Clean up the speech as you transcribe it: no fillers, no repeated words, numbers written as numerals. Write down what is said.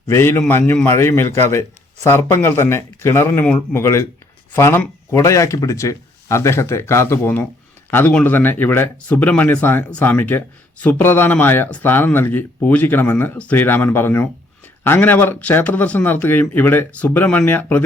വെയിലും മഞ്ഞും മഴയും ഏൽക്കാതെ സർപ്പങ്ങൾ തന്നെ കിണറിന് മുകളിൽ ഫണം കുടയാക്കി പിടിച്ച് അദ്ദേഹത്തെ കാത്തുപോന്നു. അതുകൊണ്ട് തന്നെ ഇവിടെ സുബ്രഹ്മണ്യ സ്വാമിക്ക് സുപ്രധാനമായ സ്ഥാനം നൽകി പൂജിക്കണമെന്ന് ശ്രീരാമൻ പറഞ്ഞു. അങ്ങനെ അവർ ക്ഷേത്രദർശനം നടത്തുകയും ഇവിടെ സുബ്രഹ്മണ്യ